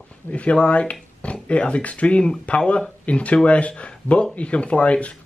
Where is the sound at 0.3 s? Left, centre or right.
Left.